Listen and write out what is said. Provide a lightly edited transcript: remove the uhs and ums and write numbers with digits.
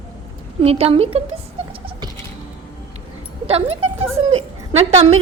నీ టమ్మీ కనిపిస్తుంది, టమ్మీ కనిపిస్తుంది నాకు. టమ్మీ.